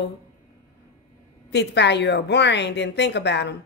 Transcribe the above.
55-year-old brain didn't think about them.